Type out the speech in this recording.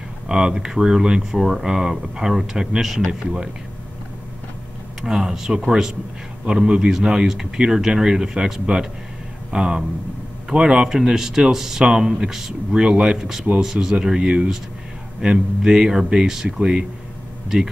The career link for a pyrotechnician, if you like. So of course, a lot of movies now use computer-generated effects, but quite often there's still some real-life explosives that are used, and they are basically